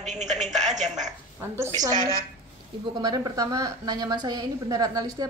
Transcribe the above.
Diminta-minta aja, Mbak. Pantesan. Ibu kemarin pertama nanya sama saya, ini benar Ratna Listy.